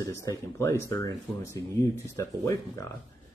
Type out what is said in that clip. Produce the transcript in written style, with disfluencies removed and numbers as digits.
That is taking place, they're influencing you to step away from God.